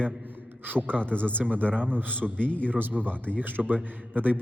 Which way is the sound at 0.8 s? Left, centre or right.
Left.